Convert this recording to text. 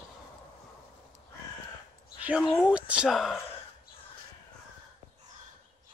Ja muca.